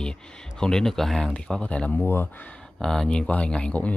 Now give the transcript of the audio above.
Không đến được cửa hàng thì các bác có thể là mua nhìn qua hình ảnh cũng như.